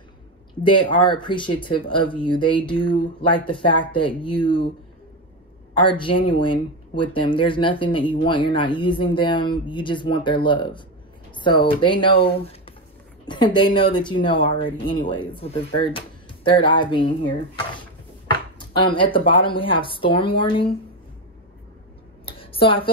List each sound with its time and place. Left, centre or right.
0.7 s speech: left
5.8 s speech: left
18.6 s speech: left
22.2 s a sound: left